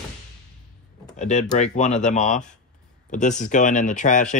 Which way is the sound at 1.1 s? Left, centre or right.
Left.